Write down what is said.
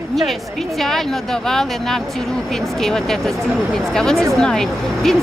Ні, спеціально давали нам Цюрупінський, от ето Цюрупінська. Вони знають, він.